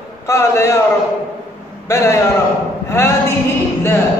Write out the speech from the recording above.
قال يا رب، بلى يا رب، هذه لا.